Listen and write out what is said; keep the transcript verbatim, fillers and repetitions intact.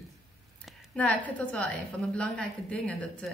Nou, ik vind dat wel een van de belangrijke dingen. Dat, uh,